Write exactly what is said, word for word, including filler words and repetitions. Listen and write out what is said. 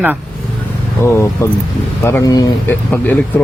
Na. Oo, pag parang eh, pag electro.